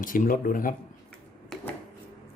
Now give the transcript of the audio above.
ชิมรสดูนะครับ